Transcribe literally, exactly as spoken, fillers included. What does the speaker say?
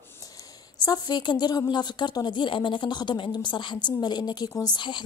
صافي كنديرهم لها في الكرتونه ديال الأمانة، كناخذهم عندهم صراحة تما لأن كيكون صحيح.